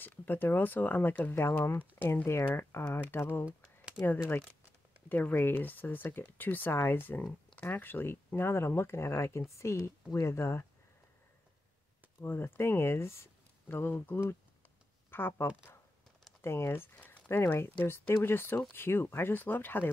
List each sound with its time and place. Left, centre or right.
0.0 s speech: left
3.4 s a sound: centre
5.1 s speech: left
12.2 s speech: left
16.9 s crumpling: left
17.8 s speech: left